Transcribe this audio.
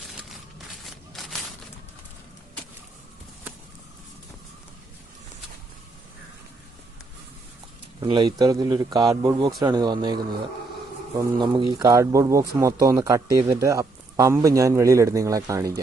അല്ല, ഇത്തരത്തിലൊരു കാർഡ്ബോർഡ് ബോക്സിലാണ് ഇത് വന്നേക്കുന്നത്. അപ്പം നമുക്ക് ഈ കാർഡ്ബോർഡ് ബോക്സ് മൊത്തം ഒന്ന് കട്ട് ചെയ്തിട്ട് ആ പമ്പ് ഞാൻ വെളിയിലെടുത്ത് നിങ്ങളെ കാണിക്കാം.